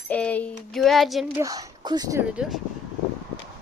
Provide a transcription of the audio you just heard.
Güvercin bir kuş türüdür.